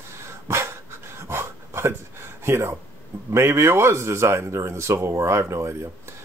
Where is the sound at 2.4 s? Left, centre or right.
Right.